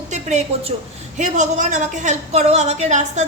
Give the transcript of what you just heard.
Pray করছো, হে ভগবান আমাকে হেল্প করো, আমাকে রাস্তা।